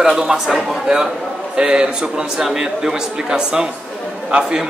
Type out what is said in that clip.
Vereador Marcelo Cortella, no seu pronunciamento, deu uma explicação, afirmou.